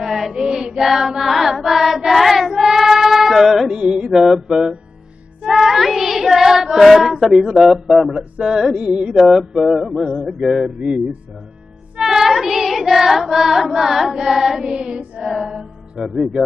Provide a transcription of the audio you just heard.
రి గ మ ప ద స. స ని ద ప. స ని ద ప. సరి స ని ద ప మ స ని ద ప మ గ రి స. స ని ద ప మ గ రి స. స రి గ.